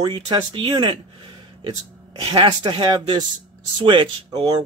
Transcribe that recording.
You test the unit, it has to have this switch, or